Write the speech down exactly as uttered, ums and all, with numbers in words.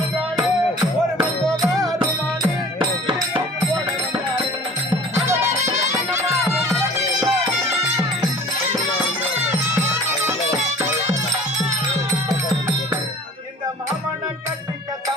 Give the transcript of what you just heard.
ஒரு இந்த மாமனை கட்டிக்க.